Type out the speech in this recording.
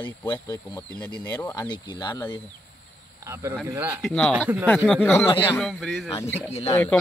Dispuesto y como tiene dinero, aniquilarla, dice. Ah, pero ¿qué será? No. No, no, no, no. Aniquilarla.